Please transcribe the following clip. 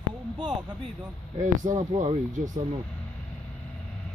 Un po', capito? Stanno a provare, vedi, già stanno.